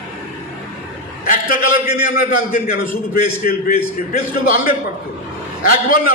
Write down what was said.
একটা কালারকে নিয়ে আপনারা টানছেন কেন? শুধু pay scale, pay scale, pay scale তো 100%। একবার না।